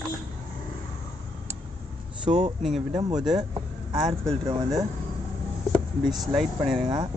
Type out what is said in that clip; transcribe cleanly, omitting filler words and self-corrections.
So நீங்கள் விடும்போது ஏர் ஃபில்டரை வந்து இப்படி ஸ்லைட் பண்ணிடுங்க.